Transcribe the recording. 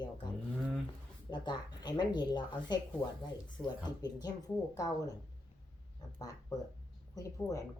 ยวกัน แล้วก็ให้มันเย็นแล้วเอาใส่ขวดไว้ ขวดที่เป็นแชมพูเก่านั่น เอาปะเปิดแชมพูอัน